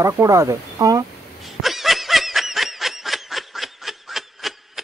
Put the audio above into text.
வரக்கூடாது. ஆ.